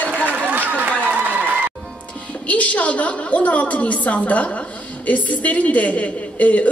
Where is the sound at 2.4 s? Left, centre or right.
Left.